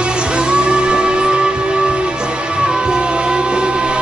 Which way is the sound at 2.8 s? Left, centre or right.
Right.